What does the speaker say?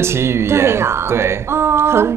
奇语言，对呀。对。很。